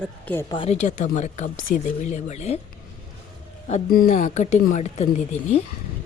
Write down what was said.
ಮರಕ್ಕೆ, ಪಾರಿಜಾತ ಮರಕ್ಕೆ ಹಬ್ಸಿದೆ ವೀಳ್ಯಬಳೆ. ಅದನ್ನ ಕಟ್ಟಿಂಗ್ ಮಾಡಿ ತಂದಿದ್ದೀನಿ.